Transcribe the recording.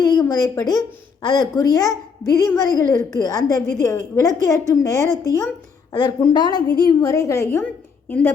முறைப்படி அதற்குரிய விதிமுறைகள் இருக்குது. அந்த விளக்கு ஏற்றும் நேரத்தையும் அதற்குண்டான விதிமுறைகளையும் இந்த